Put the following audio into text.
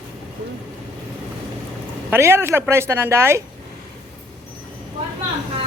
Parehas lang price tanan day? Kuan ma'am.